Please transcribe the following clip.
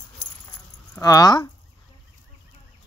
А?